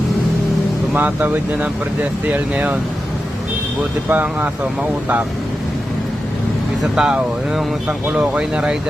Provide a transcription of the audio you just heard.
Tumatawid na ng pedestrian ngayon. Buti pa ang aso, mautak. Sa tao, yun yung isang kulokoy na rider.